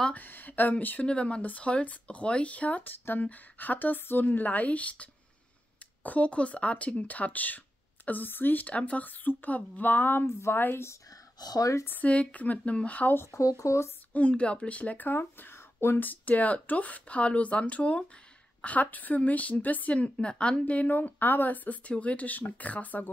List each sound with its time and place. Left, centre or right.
0.1 s a woman's voice: left
1.0 s a woman's voice: left
10.2 s a woman's voice: left
10.6 s speech: left
12.0 s speech: left
13.3 s speech: left
14.1 s speech: left
15.0 s speech: left
16.0 s a woman's voice: left